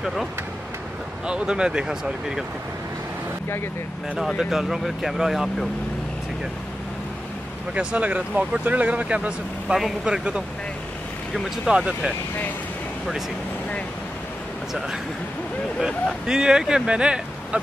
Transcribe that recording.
कर रहा हूँ उधर, मैं देखा, सॉरी मेरी गलती थी। क्या कहते हैं? मैं ना आदत डाल रहा हूँ, मेरा कैमरा यहाँ पे हो, ठीक है। तुम्हें कैसा लग रहा है? तुम ऑकवर्ड तो नहीं लग रहा मैं कैमरा से बार बार मुँह पर रख देता हूँ? क्योंकि मुझे तो आदत है थोड़ी सी। अच्छा ये है कि मैंने।